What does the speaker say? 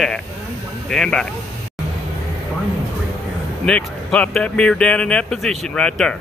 That. Stand by. Next, pop that mirror down in that position right there.